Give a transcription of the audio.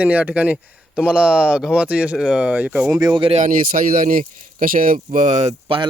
या ठिकाणी तुम्हाला गव्हाचे एक उंबी वगैरे आणि साईज आणि कसे पाहायला.